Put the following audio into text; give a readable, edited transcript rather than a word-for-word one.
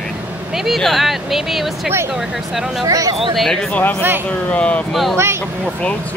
Maybe they'll add, maybe it was technical rehearsal. I don't know if they were all there. Maybe they'll have another couple more floats.